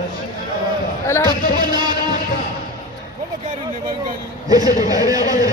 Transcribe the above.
Ka taɓa na ya ce to ga ya baka.